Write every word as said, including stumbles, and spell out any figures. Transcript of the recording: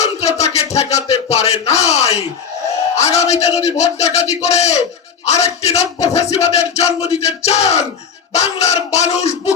তাকে ঠেকাতে পারে নাই। আগামীতে যদি ভোট ডাকাতি করে আরেকটি নব্য ফ্যাসিবাদের জন্ম দিতে চান, বাংলার মানুষ।